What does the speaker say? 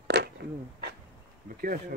شو؟ بكاش.